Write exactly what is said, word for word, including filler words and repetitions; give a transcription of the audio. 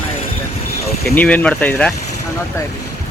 Okay, ನೀವೇನು ಮಾಡ್ತಾ ಇದ್ದೀರಾ? ನಾನು ಓದ್ತಾ ಇದ್ದೀನಿ.